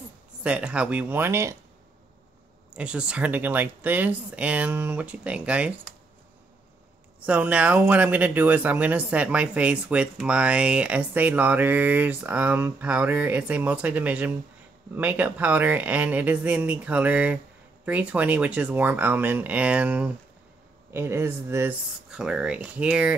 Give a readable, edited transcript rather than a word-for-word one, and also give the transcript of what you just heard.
Set how we want it. It should start looking like this. And what do you think, guys? So now what I'm going to do is I'm going to set my face with my Estee Lauder's powder. It's a multi-dimension makeup powder, and it is in the color 320, which is warm almond, and it is this color right here.